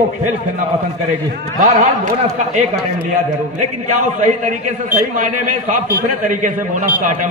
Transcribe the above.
खेल खेलना पसंद करेगी। बहरहाल बोनस का एक अटेम्प्ट लिया जरूर, लेकिन क्या वो सही तरीके से, सही मायने में, साफ सुथरे तरीके से बोनस का अटेम्प्ट।